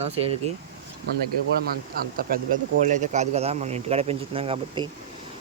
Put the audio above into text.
సేల్కి. మన దగ్గర కూడా అంత పెద్ద పెద్ద కోళ్ళు అయితే కాదు కదా, మనం ఇంటికాడ పెంచుతున్నాం కాబట్టి.